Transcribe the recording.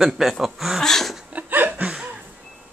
The middle.